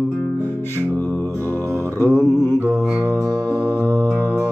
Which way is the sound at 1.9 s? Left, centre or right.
Left.